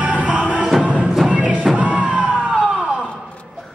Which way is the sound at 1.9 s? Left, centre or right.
Centre.